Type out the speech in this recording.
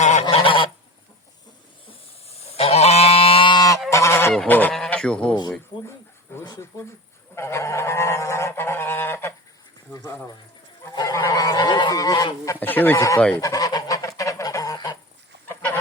Чого? Чого ви? Шипуни? Ви шипуни? А що ви тікаєте?